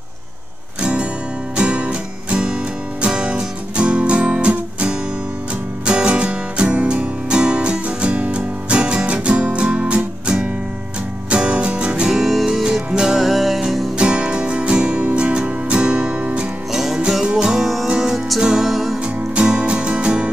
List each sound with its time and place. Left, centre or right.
1.6 s music: right
12.2 s music: centre
13.9 s music: right
16.7 s music: centre
17.6 s music: centre
19.3 s music: centre